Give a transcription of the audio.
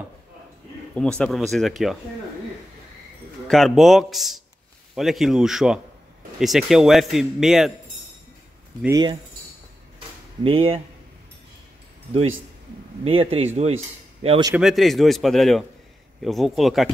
Vou mostrar pra vocês aqui, ó. Carbox. Olha que luxo, ó. Esse aqui é o F6 6 6 2 632. Eu acho que é 632, Padrelho. Eu vou colocar aqui.